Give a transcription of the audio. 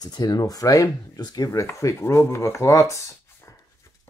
It's a thin enough flame. Just give it a quick rub of a cloth.